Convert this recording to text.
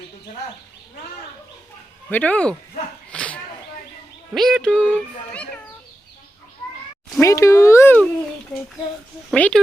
Mithu, Mithu, Mithu, Mithu.